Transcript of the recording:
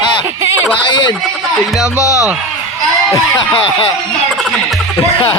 Ryan, tignan mo.